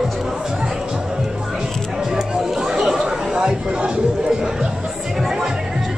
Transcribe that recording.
Cinnamon.